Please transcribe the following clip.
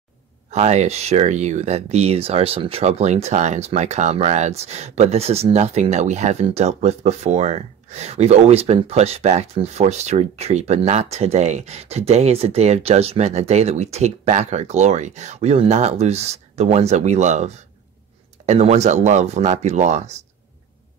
I assure you that these are some troubling times, my comrades, but this is nothing that we haven't dealt with before. We've always been pushed back and forced to retreat, but not today. Today is a day of judgment, a day that we take back our glory. We will not lose the ones that we love, and the ones that love will not be lost.